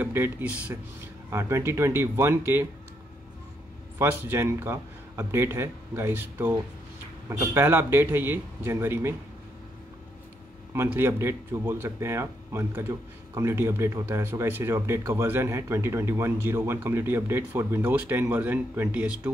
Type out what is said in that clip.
Update इस 2021 के 1 जन का अपडेट है गाइस। तो मतलब पहला अपडेट है ये जनवरी में, मंथली अपडेट जो बोल सकते हैं आप, मंथ का जो कम्युनिटी अपडेट होता है। सो गाइस ये जो अपडेट का वर्जन है 2021-01 community update for Windows 10 version 20H2।